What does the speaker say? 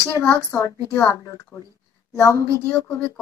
বেশিরভাগ short video upload করি, long video খুবই।